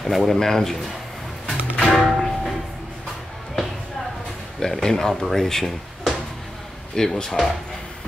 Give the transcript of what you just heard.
And I would imagine that in operation, it was hot.